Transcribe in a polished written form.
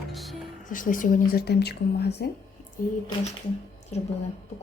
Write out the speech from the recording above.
Зайшли сьогодні з Артемчиком в магазин і трошки зробили.